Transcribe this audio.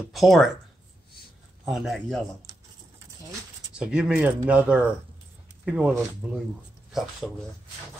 Pour it on that yellow. Okay. So give me one of those blue cups over there.